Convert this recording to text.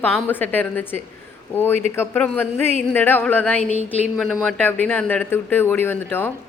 பாம்பு சட்டை இருந்துச்சு. ஓ, இதுக்கப்புறம் வந்து இந்த இடம் அவ்வளோதான், இனி க்ளீன் பண்ண மாட்டேன் அப்படின்னு அந்த இடத்த விட்டு ஓடி வந்துட்டோம்.